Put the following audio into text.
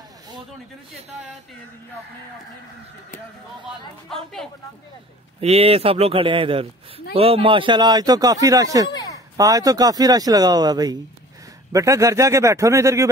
ये सब लोग खड़े हैं इधर। ओ माशाल्लाह, आज तो काफी रश लगा हुआ है भाई। बेटा घर जाके बैठो ना, इधर क्यों?